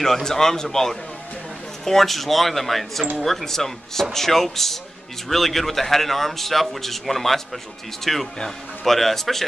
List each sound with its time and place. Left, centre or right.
0.2 s a man's voice: centre